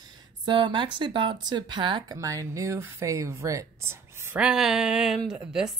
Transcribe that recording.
So I'm actually about to pack my new favorite friend. This